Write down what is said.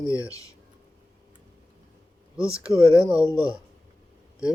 Yer. Rızkı veren Allah. Değil.